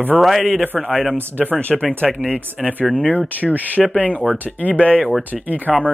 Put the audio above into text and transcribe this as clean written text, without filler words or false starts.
A variety of different items, different shipping techniques, and if you're new to shipping or to eBay or to e-commerce,